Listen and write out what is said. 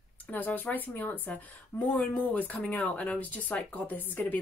And as I was writing the answer, more and more was coming out, and I was just like, God, this is going to be